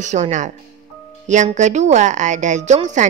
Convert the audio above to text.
Yang kedua ada Jeongsan.